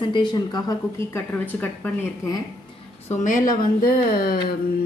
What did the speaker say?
ப்ரெசன்டேஷனுக்காக cookie cutter வச்சு cut பண்ணியிருக்கேன். So மேலே வந்து